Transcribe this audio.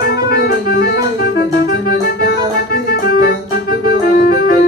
போங்க வெளியே, இங்க மிச்சம் இருந்தா ராத்திரிக்கு தான் சுட்டுடுவாங்க.